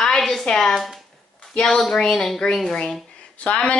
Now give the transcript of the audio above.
I just have yellow, green, and green, green. So I'm going